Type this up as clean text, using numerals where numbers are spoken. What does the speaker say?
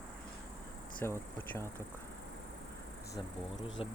Це от початок забору.